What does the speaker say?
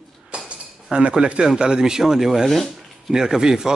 عندنا collecteur نتاع l'admission اللي هو هذا اللي يركب فيه في.